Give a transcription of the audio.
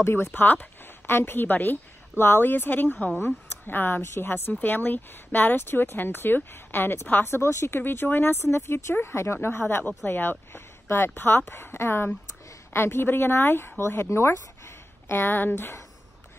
I'll be with Pop and Peabody. Lolly is heading home. She has some family matters to attend to, and it's possible she could rejoin us in the future. I don't know how that will play out, but Pop and Peabody and I will head north and